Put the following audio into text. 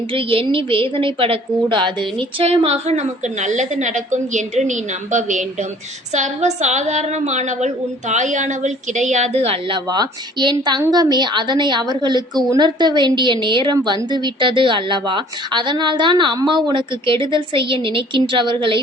என்று எண்ணி வேதனைப்படக்கூடாது. நிச்சயமாக நமக்கு நல்லது நடக்கும் என்று நீ நம்ப வேண்டும். சர்வ சாதாரணமானவள் உன் தாயானவள் கிடையாது அல்லவா? என் தங்கமே, அதனை அவர்களுக்கு உணர்த்த வேண்டிய நேரம் வந்துவிட்டது அல்லவா? அதனால்தான் அம்மா உனக்கு கெடுதல் செய்ய நினைக்கின்றவர்களை.